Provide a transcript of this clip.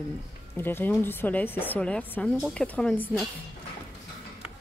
Les rayons du soleil, c'est solaire, c'est 1,99 €.